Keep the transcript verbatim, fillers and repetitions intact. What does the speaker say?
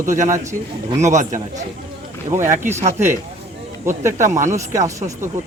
জানাচ্ছি, ধন্যবাদ জানাচ্ছি এবং একই সাথে প্রত্যেকটা মানুষকে আশ্বস্ত করতে।